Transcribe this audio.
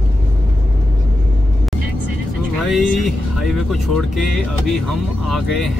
तो भाई हाईवे को छोड़ के अभी हम आ गए।